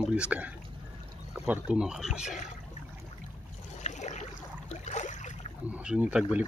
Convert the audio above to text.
Близко к порту нахожусь. Уже не так далеко.